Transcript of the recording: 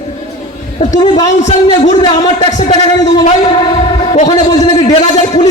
তুমি বাউন্সার নিয়ে ঘুরবে, আমার ট্যাক্সের টাকা কেন দেবো ভাই? ওখানে বলছে নাকি 1500 পুলিশ।